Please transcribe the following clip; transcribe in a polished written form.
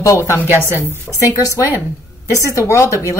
Both, I'm guessing. Sink or swim. This is the world that we live.